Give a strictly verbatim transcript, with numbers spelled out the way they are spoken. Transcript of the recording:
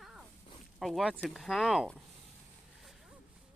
Oh, what's a cow?